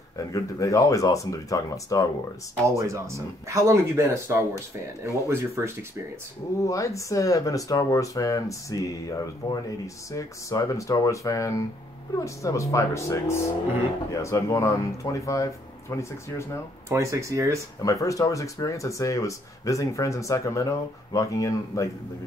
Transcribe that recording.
And good to be always awesome to be talking about Star Wars. Always awesome. How long have you been a Star Wars fan, and what was your first experience? Ooh, I'd say I've been a Star Wars fan. Let's see, I was born in 86, so I've been a Star Wars fan pretty much since I was 5 or 6. Yeah, so I'm going on 25, 26 years now. 26 years. And my first Star Wars experience, I'd say, was visiting friends in Sacramento, walking in, like,